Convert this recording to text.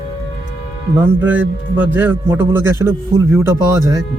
Long drive বা যাই হোক, মোটোব্লগে আসলে ফুল ভিউটা পাওয়া যায়।